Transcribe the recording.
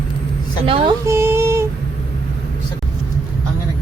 നോഹേ. അങ്ങനെ.